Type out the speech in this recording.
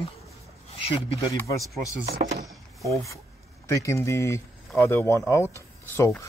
Should be the reverse process of taking the other one out. So